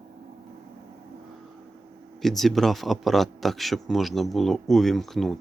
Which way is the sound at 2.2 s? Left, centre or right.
Centre.